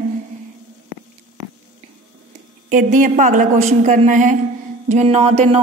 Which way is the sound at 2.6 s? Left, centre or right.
Right.